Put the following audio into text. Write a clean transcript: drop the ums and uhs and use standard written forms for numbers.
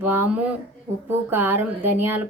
వాము, ఉప్పు, కారం, ధనియాల.